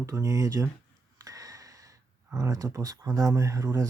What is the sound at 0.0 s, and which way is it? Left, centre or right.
Speech, right.